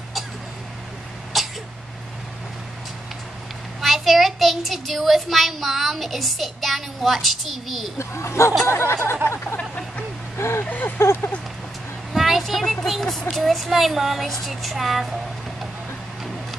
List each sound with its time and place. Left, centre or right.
1.3 s throat clearing: centre
3.8 s a child's voice: centre
8.6 s speech: left
10.3 s speech: left
10.6 s a sound: left
11.0 s speech: left
12.1 s a sound: centre
12.8 s a child's voice: centre